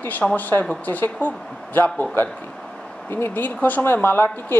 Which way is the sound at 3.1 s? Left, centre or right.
Left.